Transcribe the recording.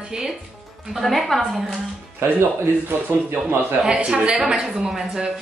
Und da merkt man das halt nicht. Vielleicht sind auch in den Situationen, die auch immer sehr Ich habe selber manchmal so Momente.